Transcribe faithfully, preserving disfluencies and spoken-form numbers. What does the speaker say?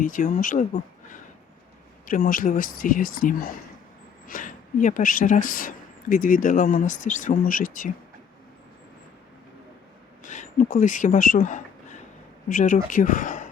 Відео, можливо, при можливості я зніму. Я перший раз відвідала монастир в своєму житті. Ну, колись хіба що вже років.